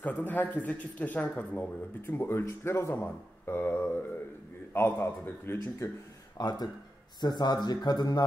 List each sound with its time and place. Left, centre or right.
0.0 s speech: left
2.0 s a man's voice: left
6.3 s speech: left